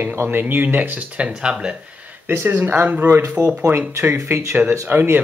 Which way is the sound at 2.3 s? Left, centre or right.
Right.